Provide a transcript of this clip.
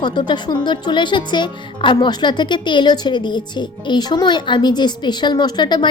কতটা সুন্দর চলে এসেছে আর মশলা থেকে তেলও ছেড়ে দিয়েছে। এই সময় আমি যে স্পেশাল মশলাটা